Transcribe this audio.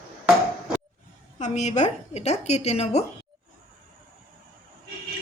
আমি এবার এটা কেটে নেব।